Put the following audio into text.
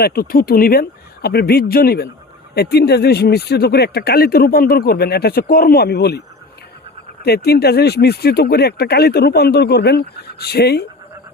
একটু থুতু নেবেন, আপনি বীর্য নেবেন, এই তিনটা জিনিস মিশ্রিত করে একটা কালিতে রূপান্তর করবেন। এটা হচ্ছে কর্ম আমি বলি। তো এই তিনটা জিনিস মিশ্রিত করে একটা কালিতে রূপান্তর করবেন, সেই।